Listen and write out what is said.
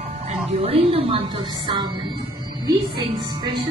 And during the month of Sawan, we sing special.